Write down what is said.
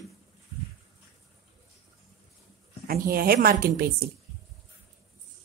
आणि हे आहे marking pencil.